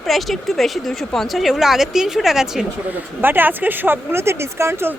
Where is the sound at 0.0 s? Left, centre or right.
Centre.